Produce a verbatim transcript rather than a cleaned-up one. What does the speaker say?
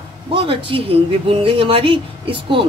बहुत अच्छी हींग भी भुन गई हमारी। इसको हम।